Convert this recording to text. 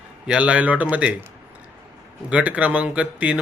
या लाईव्ह लॉटमध्ये गट क्रमांक 3.